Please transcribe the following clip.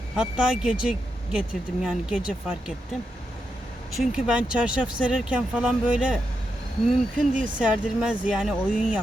Hatta gece getirdim, yani gece fark ettim. Çünkü ben çarşaf sererken falan böyle mümkün değil serdirmez, yani oyun yap.